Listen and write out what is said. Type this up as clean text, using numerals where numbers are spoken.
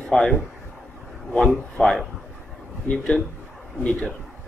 515 Newton meter.